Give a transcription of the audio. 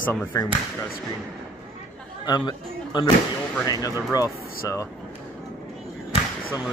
On the frame screen. I'm under the overhang of the roof, so some of